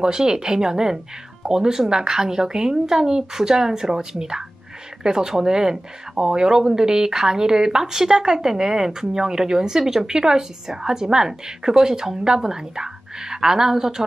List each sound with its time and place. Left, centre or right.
0.0 s speech: right